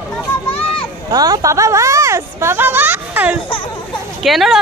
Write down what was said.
हाँ पापा बस, पापा बस। केनो।